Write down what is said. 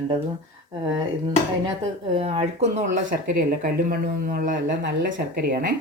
അത് അതിനകത്ത് അഴുക്കൊന്നുമുള്ള ശർക്കരയല്ല, കല്ലും മണ്ണൊന്നുമുള്ളതല്ല, നല്ല ശർക്കരയാണേ.